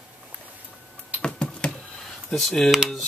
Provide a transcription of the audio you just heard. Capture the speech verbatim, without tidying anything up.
This is